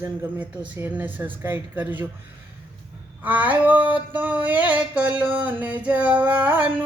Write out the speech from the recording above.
ગમે તો શેરને સબસ્ક્રાઈબ કરજો. આવ્યો તો એકલો ને જવાનું.